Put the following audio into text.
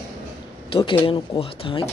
Tô querendo cortar aqui.